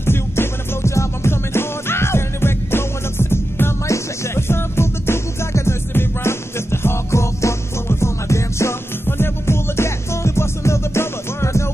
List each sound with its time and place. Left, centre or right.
0.0 s music: left
3.8 s music: left